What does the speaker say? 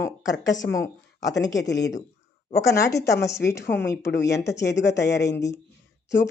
కర్కశమో అతనికే తెలియదు. ఒకనాటి తమ స్వీట్ హోమ్ ఇప్పుడు ఎంత చేదుగా తయారైంది. చూపు.